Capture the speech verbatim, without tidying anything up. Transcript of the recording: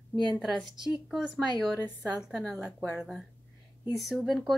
Mientras chicos mayores saltan a la cuerda y suben.